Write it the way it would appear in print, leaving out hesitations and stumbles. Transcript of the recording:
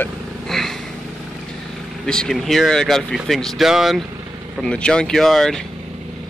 At least you can hear it. I got a few things done from the junkyard.